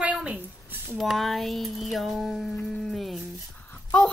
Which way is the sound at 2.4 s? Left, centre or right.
Centre.